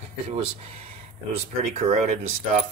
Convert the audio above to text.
It was pretty corroded and stuff.